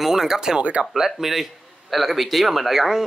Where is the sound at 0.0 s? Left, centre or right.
Centre.